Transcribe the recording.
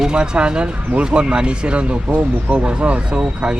우마차는 물건 많이 실어놓고 무거워서 서울 가기.